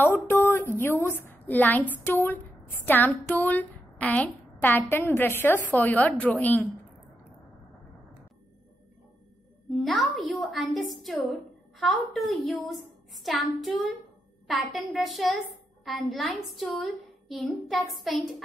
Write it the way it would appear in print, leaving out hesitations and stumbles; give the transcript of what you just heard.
How to use lines tool, stamp tool and pattern brushes for your drawing. Now you understood how to use stamp tool, pattern brushes and lines tool in Tux Paint.